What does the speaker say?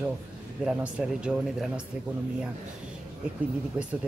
Della nostra regione, della nostra economia e quindi di questo territorio.